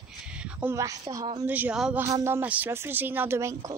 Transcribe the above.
Om weg te gaan. Dus ja, we gaan dan met Sluffer zien naar de winkel.